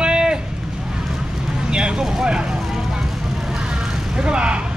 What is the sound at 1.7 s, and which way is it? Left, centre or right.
Speech, right.